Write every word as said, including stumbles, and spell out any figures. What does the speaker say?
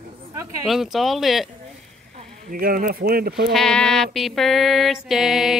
Okay. Well, it's all lit. You got enough wind to put all Happy birthday.